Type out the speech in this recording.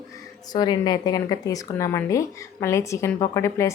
So రెండు అయితే కనుక తీసుకున్నామండి. మళ్ళీ చికెన్ పకోడీ ప్లేస్.